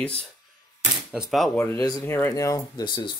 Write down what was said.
That's about what it is in here right now. This is